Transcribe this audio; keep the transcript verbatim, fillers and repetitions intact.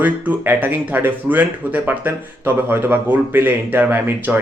একটু attacking থার্ডে fluent হতে পারতেন, তবে হয়তোবা গোল পেলে ইন্টার মায়ামির জয়।